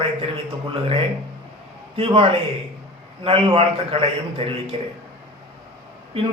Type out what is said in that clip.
தெரிவித்துக் கொள்ளுகிறேன். தீபாவளி நல்வாழ்த்துக்களையும் தெரிவிக்கிறேன்.